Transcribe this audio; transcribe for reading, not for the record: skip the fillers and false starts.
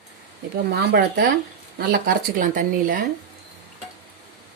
இப்போ மாம்பழத்தை நல்லா கரைச்சிக்கலாம் தண்ணியில்.